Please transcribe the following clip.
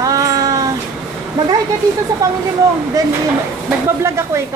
Mag-hi ka dito sa pamilya mo. Then, nagba-vlog ako eh.